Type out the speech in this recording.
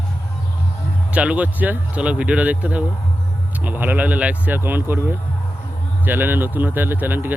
চালু করছে। চলো ভিডিওটা দেখতে থাকো, ভালো লাগলে like share comment করবে। চ্যানেলে নতুন হতে হলে চ্যানেলটিকে।